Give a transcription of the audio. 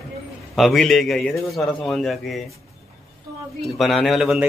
अभी लेके आई है देखो सारा सामान जाके। तो अभी बनाने वाले बंदे।